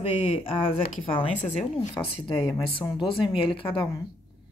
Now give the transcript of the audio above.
As equivalências, eu não faço ideia, mas são 12 ml cada um.